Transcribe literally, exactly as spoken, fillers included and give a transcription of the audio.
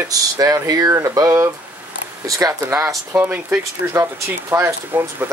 Down here and above. It's got the nice plumbing fixtures, not the cheap plastic ones, but